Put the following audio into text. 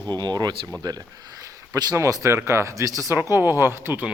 Році моделі. Почнемо з ТРК 240-го. Тут у